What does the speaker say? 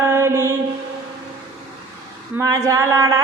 माझ्या लाडा.